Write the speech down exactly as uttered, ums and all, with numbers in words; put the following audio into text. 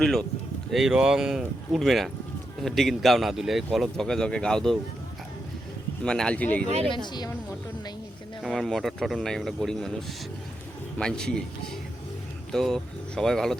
শরীরত এই রং উঠবে না ডিগিন গাও না দিলে, এই কলত ধকে ধকে গাও দো মানে আলচি লেগে যাবে। মানছি আমার মোটর নাই, এই জন্য। আমার মোটর টটর নাই, আমরা গরিব মানুষ মানছি। তো সবাই ভালো।